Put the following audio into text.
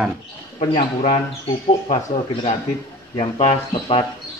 Penyampuran pupuk fase generatif yang pas, tepat.